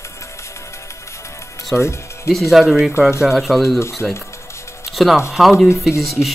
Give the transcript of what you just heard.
Sorry, this is how the real character actually looks like. So now, how do we fix this issue?